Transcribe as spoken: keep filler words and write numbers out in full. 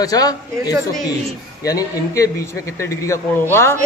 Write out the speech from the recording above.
अच्छा एक सौ तीस, यानी इनके बीच में कितने डिग्री का कोण होगा?